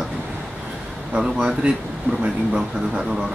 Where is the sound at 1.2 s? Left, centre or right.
Centre.